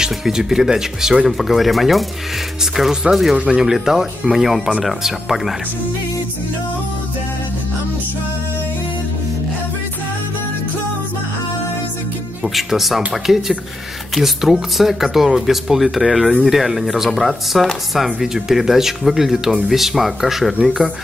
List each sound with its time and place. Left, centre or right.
0.0 s speech: centre
12.5 s speech: centre